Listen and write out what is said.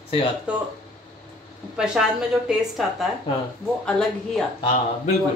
सही बात। तो प्रसाद में जो टेस्ट आता है, वो अलग ही आता है। हाँ बिल्कुल।